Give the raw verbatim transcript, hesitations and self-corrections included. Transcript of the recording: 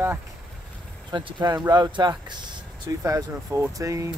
Back, twenty pound road tax, two thousand fourteen.